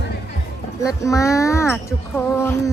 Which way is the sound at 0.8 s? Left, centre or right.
Centre.